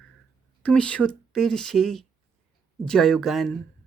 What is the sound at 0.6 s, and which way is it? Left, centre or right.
Speech, centre.